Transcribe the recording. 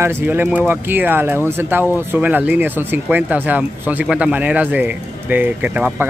Si yo le muevo aquí a la de un centavo, suben las líneas, son 50, o sea, son 50 maneras de que te va a pagar.